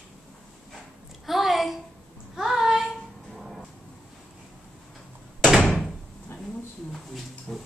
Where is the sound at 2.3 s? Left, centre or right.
Centre.